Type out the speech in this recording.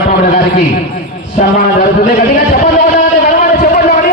గారికి సన్మానం జరుగుతుంది. గట్టిగా చెప్పండి.